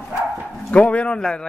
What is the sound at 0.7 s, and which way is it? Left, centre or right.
Speech, left.